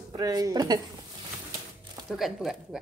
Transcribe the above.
Spray. Buka, buka, buka.